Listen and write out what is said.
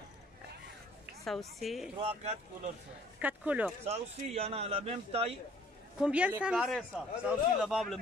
Ça aussi. 3, 4 couleurs. 4 couleurs. Ça aussi, il y en a la même taille. Les Combien ça? Carrés, ça. Ça aussi lavable.